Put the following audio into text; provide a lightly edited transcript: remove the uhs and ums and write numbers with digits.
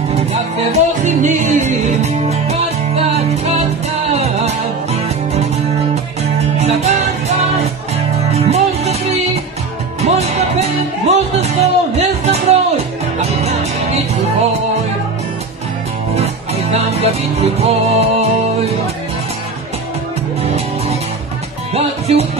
Da se vozim njim, kad, kad, kad, kad. Za dan, dva, možda tri, možda pet, možda 100, ne znam broj, ali znam da bit ću tvoj, ali znam da bit ću tvoj. Da ću.